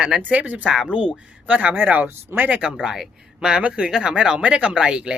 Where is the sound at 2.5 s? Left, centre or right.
Centre.